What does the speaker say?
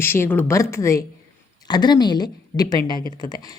ವಿಷಯಗಳು ಬರ್ತದೆ, ಅದರ ಮೇಲೆ ಡಿಪೆಂಡ್ ಆಗಿರ್ತದೆ.